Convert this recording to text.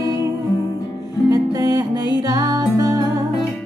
Eterna e irada.